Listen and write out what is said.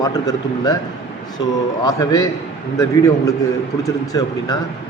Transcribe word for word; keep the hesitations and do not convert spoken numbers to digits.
மாற்று கருத்தும் இல்லை. ஸோ ஆகவே இந்த வீடியோ உங்களுக்கு பிடிச்சிருந்துச்சி அப்படின்னா.